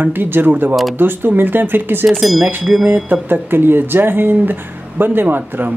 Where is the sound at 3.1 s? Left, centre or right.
Right.